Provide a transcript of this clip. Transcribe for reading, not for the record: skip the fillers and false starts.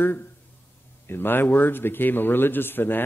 In my words, became a religious fanatic.